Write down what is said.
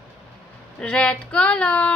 Red color.